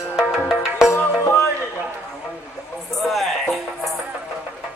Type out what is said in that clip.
இவன் ஓடுடா. ஓய்.